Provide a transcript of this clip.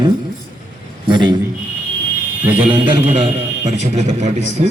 మరి ప్రజలందరూ కూడా పరిశుభ్రత పాటిస్తూ.